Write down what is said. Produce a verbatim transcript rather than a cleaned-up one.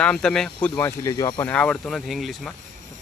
નામ તમે ખુદ વાંચી લેજો, આપણને આવડતું નથી ઇંગ્લિશમાં.